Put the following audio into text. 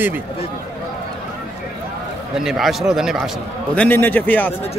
حبيبي ذني ب10 وذني ب10 وذني النجفيات.